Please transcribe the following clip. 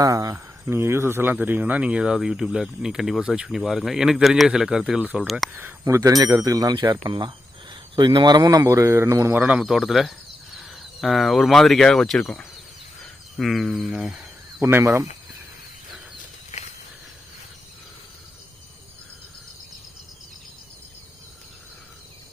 நீங்கள் யூசஸ் எல்லாம் தெரியணும்னா நீங்கள் ஏதாவது யூடியூப்பில் நீங்கள் கண்டிப்பாக சர்ச் பண்ணி பாருங்கள். எனக்கு தெரிஞ்ச சில கருத்துக்கள் சொல்கிறேன், உங்களுக்கு தெரிஞ்ச கருத்துக்கள்னாலும் ஷேர் பண்ணலாம். ஸோ இந்த மரமும் நம்ம ஒரு 2-3 மரம் நம்ம தோட்டத்தில் ஒரு மாதிரிக்காக வச்சுருக்கோம். புன்னை மரம்.